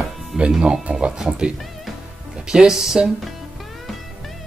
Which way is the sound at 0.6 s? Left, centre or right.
Centre.